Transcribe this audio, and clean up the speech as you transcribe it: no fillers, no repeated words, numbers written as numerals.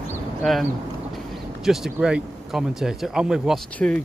Just a great commentator, and we've lost two